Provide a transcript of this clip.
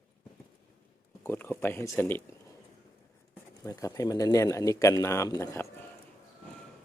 กดเข้าไปให้สนิท นะครับ ให้มันแน่นๆอันนี้กันน้ำนะครับ